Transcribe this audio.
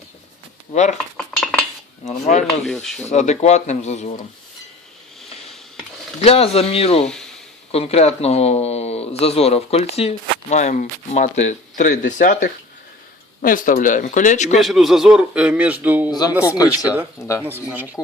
Верх нормально, Верх легче, з адекватним зазором. Для заміру конкретного зазора в кольці маємо мати 3 десятих. Ми вставляємо колечко. Имеешь в виду зазор между Замку на смычке, кольца. Да? Да, На смычке. Замку.